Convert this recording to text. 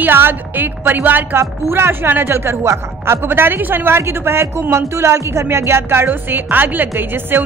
आग एक परिवार का पूरा आशियाना जलकर हुआ था। आपको बता दें कि शनिवार की दोपहर को मंगतूलाल के घर में अज्ञात कारणों से आग लग गई, जिससे